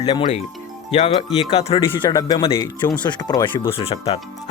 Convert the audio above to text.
वाढल्यामुळे या एका थर्ड एसीच्या डब्यामध्ये 64 प्रवासी बसू शकतात.